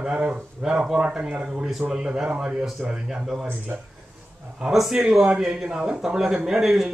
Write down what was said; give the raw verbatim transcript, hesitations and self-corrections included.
வேற வேற போராட்டங்கள் நடக்கக்கூடிய சூழல்ல வேற மாதிரி யோசிச்சிடாதீங்க, அந்த மாதிரி இல்லை. அரசியல்வாதி ஐயநாதன் தமிழக மேடைகளில்.